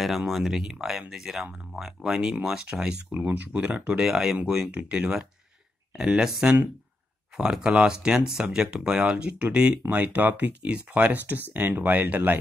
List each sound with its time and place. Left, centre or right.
0.0 s speech: centre; by 12.4 s right